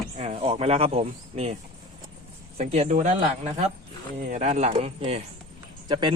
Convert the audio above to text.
ออกมาแล้วครับผมนี่ สังเกตดูด้านหลังนะครับนี่ด้านหลังนี่ จะเป็น